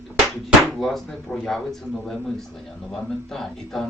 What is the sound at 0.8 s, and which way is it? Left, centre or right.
Speech, centre.